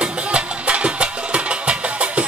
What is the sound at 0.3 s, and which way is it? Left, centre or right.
Music, right.